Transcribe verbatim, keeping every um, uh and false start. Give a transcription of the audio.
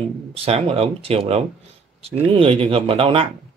Sáng một ống, chiều một ống. Những người trường hợp mà đau nặng.